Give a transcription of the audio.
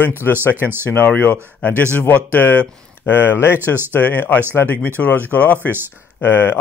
Going to the second scenario, and this is what the latest Icelandic Meteorological Office,